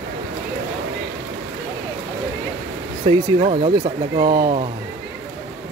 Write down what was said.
四線可能有啲實力喎。